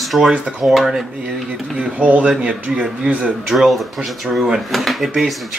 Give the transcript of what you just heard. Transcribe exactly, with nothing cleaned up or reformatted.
Destroys the corn, and you, you, you hold it and you, you use a drill to push it through, and it basically